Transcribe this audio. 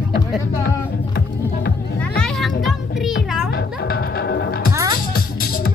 Nanay, hanggang 3 round? Ha?